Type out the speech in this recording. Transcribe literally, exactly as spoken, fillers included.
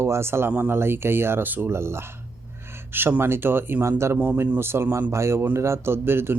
ওয়া সালামান আলাইকা ইয়া রাসূলুল্লাহ। সম্মানিত ইমানদার মুমিন মুসলমান ভাই ও বোনেরা, তদবির।